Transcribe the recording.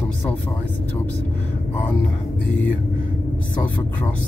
Some sulfur isotopes on the sulfur cross.